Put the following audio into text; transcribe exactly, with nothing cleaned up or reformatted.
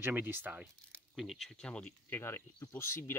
Gemme di stari. Quindi cerchiamo di piegare il più possibile.